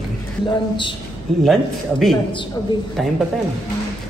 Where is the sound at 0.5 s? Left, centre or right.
Centre.